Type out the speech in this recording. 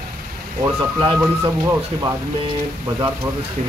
और सप्लाई बढ़ी, सब हुआ। उसके बाद में बाज़ार थोड़ा सा स्टेबल।